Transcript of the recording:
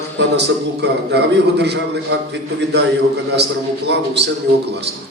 Пана Саблука, да, а в його державний акт відповідає його кадастровому плану, все в нього класно.